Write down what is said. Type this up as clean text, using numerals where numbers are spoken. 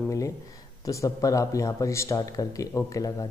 मिले तो सब पर आप यहाँ पर स्टार्ट करके ओके लगा।